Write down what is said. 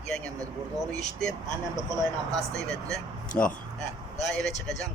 Yengem dedi burada onu içtim. Annem de kolayla pastayı verdiler. Oh. Heh, daha eve çıkacağım.